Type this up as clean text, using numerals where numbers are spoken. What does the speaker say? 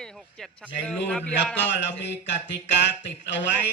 67ชัก ในรุ่นแล้วก็เรามีกติกาติดเอาไว้